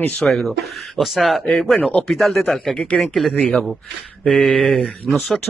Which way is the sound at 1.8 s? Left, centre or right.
Left.